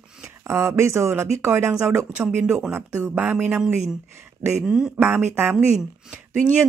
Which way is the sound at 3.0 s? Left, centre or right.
Right.